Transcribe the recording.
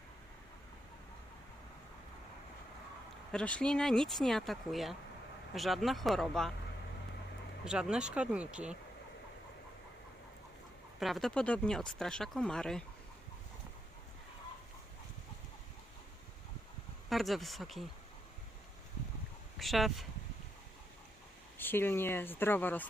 Roślina nic nie atakuje. Żadna choroba, żadne szkodniki. Prawdopodobnie odstrasza komary. Bardzo wysoki krzew, silnie, zdrowo.